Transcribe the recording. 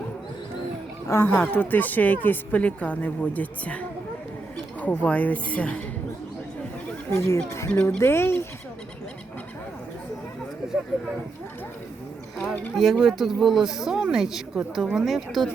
Ага, тут іще якісь пелікани водяться, ховаються від людей. Якби тут було сонечко, то вони б тут.